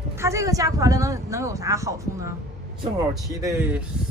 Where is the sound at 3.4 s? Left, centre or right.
Centre.